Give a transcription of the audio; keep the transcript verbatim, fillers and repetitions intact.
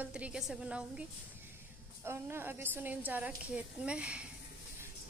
तरीके से बनाऊंगी। और ना अभी सुनील जा रहा खेत में।